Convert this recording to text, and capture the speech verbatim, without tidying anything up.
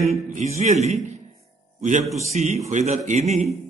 Visually, we have to see whether any.